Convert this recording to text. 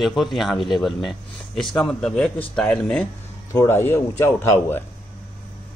देखो तो यहाँ भी लेवल में, इसका मतलब है कि स्टाइल में थोड़ा ये ऊंचा उठा हुआ है।